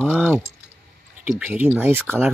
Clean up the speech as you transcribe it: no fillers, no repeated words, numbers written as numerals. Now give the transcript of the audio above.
Wow, একটি very nice colour.